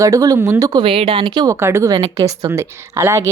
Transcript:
అడుగులు ముందుకు వేయడానికి ఒక అడుగు వెనక్కేస్తుంది. అలాగే.